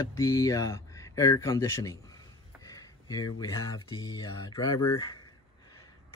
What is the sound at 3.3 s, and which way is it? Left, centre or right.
Speech, centre.